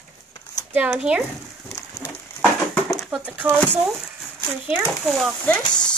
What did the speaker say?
Down here, put the console right here, pull off this.